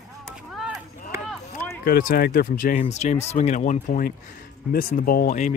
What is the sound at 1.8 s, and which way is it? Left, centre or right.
Speech, left.